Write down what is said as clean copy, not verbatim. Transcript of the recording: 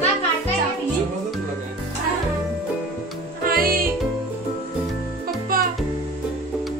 हाय पप्पा.